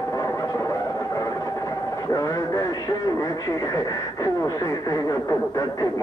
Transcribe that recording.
You heard that shit, Richie? 206 they gonna put duct tape.